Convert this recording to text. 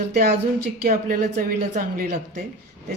तर ते अजून चिक्की आपल्याला चवीला चांगली लागते.